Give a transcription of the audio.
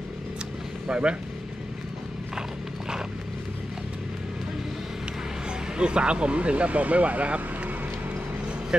ไหวไหม ลูกสาวผมถึงกับบอกไม่ไหวแล้วครับ